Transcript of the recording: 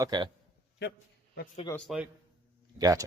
Okay. Yep, that's the ghost light. Gotcha.